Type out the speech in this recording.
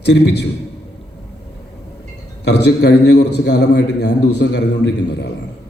ചിരിപ്പിച്ചു. കഴിഞ്ഞ കുറച്ച് കാലമായിട്ട് ഞാൻ ദിവസം കരഞ്ഞുകൊണ്ടിരിക്കുന്ന ഒരാളാണ്.